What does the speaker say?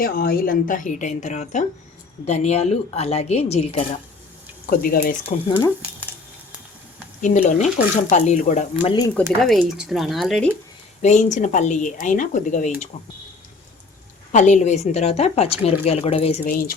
Oil అంతా heat అయిన తర్వాత ధనియాలు అలాగే జీలకర్ర కొద్దిగా వేసుకుంటున్నాను. ఇందులోనే కొంచెం పల్లీలు కూడా మళ్ళీ ఇంకొద్దిగా వేయించుతున్నాను. ఆల్రెడీ వేయించిన పల్లి అయినా కొద్దిగా వేయించుకుంటున్నాను. పల్లీలు వేసిన తర్వాత పచ్చిమిరపకాయలు కూడా వేసి.